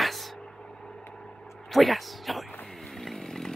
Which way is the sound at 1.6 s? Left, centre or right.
Centre.